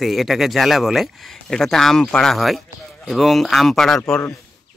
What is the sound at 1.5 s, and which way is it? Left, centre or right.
Speech, centre.